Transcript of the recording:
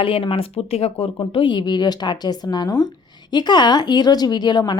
అని మనస్ఫూర్తిగా కోరుకుంటూ ఈ వీడియో స్టార్ట్ చేస్తున్నాను. ఇక ఈరోజు వీడియోలో మనం